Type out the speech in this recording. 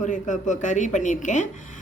ஒரு கறி பண்ணியிருக்கேன்.